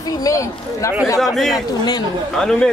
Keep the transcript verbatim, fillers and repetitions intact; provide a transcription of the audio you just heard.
Mes amis, an nou.